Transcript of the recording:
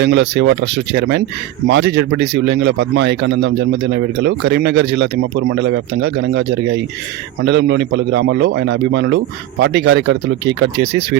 ఉల్లెంగుల సేవా trust chairman, మాజీ ZPTC ఉల్లెంగుల Padma ఏకానందం జన్మదిన వేడుకలు కరీంనగర్ జిల్లా తిమ్మాపూర్ మండల వ్యాప్తంగా ఘనంగా జరిగాయి. మండలంలోని పలు గ్రామాల్లో ఆయన అభిమానులు, పార్టీ కార్యకర్తలు కేక్ కట్ చేసి స్వీట్.